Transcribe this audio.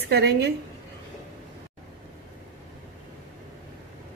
करेंगे।